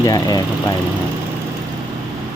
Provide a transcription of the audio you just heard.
ยาแอร์เข้าไปนะฮะ